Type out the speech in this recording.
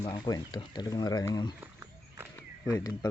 Ang kwento. Talagang maraming pwedeng.